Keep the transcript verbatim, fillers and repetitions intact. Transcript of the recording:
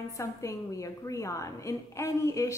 Something we agree on in any issue.